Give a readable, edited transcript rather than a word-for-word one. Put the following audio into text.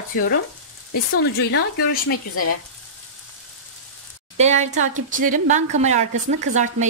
Kızartıyorum ve sonucuyla görüşmek üzere. Değerli takipçilerim, ben kamera arkasını kızartmaya